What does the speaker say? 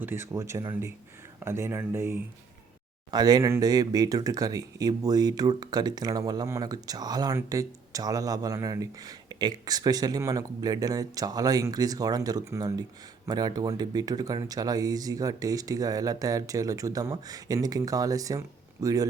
తీసుకువచ్చానండి. అదేనండి beetroot curry. ఈ beetroot curry తినడం వల్ల మనకు చాలా అంటే చాలా లాభాలు ఉన్నాయండి. ఎస్పెషల్లీ మనకు బ్లడ్ అనేది చాలా ఇంక్రీజ్ కావడం జరుగుతుందండి. మరి అటువంటి బీట్రూట్ కర్రీని చాలా ఈజీగా టేస్టీగా ఎలా తయారు చేయాలో చూద్దామా? ఎందుకు ఇంకా ఆలస్యం, వీడియో.